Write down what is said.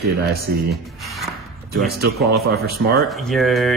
I see. Do I still qualify for SMART?